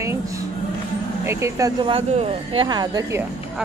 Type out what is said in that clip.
É que ele tá do lado errado aqui, ó.